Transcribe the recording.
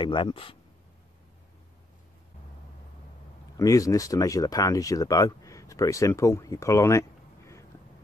Length. I'm using this to measure the poundage of the bow. It's pretty simple. You pull on it.